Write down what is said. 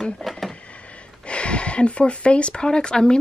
And for face products, I'm